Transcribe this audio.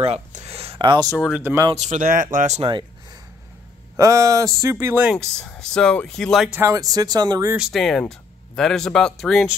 Up. I also ordered the mounts for that last night. Soupy Links. So he liked how it sits on the rear stand. That is about 3 inches.